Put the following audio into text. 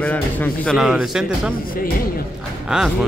¿Son adolescentes son? 16 años. Ah,